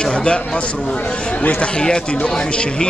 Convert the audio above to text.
شهداء مصر، وتحياتي لأم الشهيد.